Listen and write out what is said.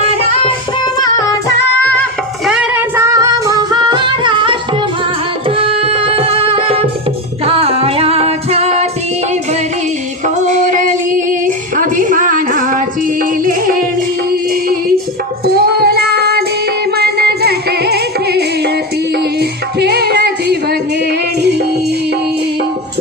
महाराष्ट्र माझा, गर्जा महाराष्ट्र माझा. काळ्या छातीवरी कोरली अभिमानाची लेणी. पोलादी मनगटे खेळती खेळ जीव घेणी.